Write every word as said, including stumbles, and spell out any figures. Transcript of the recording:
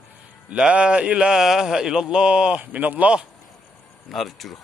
La ilaha illallah minallah narjuh.